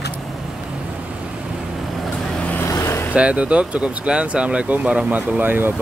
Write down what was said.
Saya tutup, cukup sekian. Assalamualaikum warahmatullahi wabarakatuh.